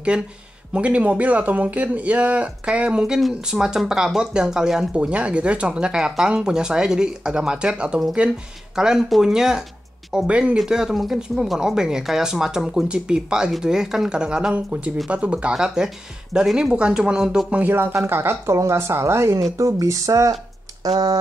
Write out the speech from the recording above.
Mungkin di mobil atau mungkin ya kayak mungkin semacam perabot yang kalian punya gitu ya. Contohnya kayak tang punya saya jadi agak macet, atau mungkin kalian punya obeng gitu ya, atau mungkin sebenarnya bukan obeng ya, kayak semacam kunci pipa gitu ya. Kan kadang-kadang kunci pipa tuh berkarat ya. Dan ini bukan cuma untuk menghilangkan karat, kalau nggak salah ini tuh bisa